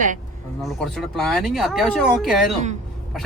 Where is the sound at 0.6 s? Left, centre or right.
Centre.